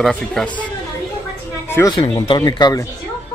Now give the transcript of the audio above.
Gráficas. Sigo sin encontrar mi cable.